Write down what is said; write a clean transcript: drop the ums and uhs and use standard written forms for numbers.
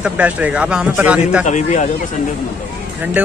तब बेस्ट रहेगा। अब हमें पता नहीं था, कभी भी आ जाओ तो संडे को मत आओ। संडे।